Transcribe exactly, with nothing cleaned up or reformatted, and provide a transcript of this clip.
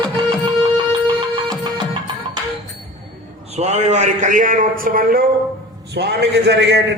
స్వామివారి కళ్యాణోత్సవంలో స్వామికి జరిగే.